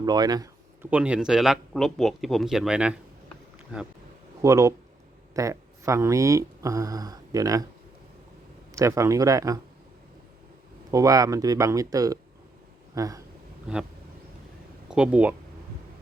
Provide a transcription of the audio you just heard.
ร้อยนะ ทุกคนเห็นสัญลักษณ์ลบบวกที่ผมเขียนไว้นะครับขั้วลบ แต่ฝั่งนี้ เดี๋ยวนะ แต่ฝั่งนี้ก็ได้อ่ะ เพราะว่ามันจะไปบังมิเตอร์ นะครับ ขั้วบวก